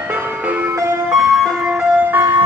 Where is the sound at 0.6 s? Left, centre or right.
Right.